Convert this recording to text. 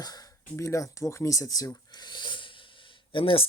біля 2 місяців. НС.